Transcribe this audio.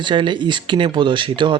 চাইলে স্ক্রিনে প্রদর্শিত।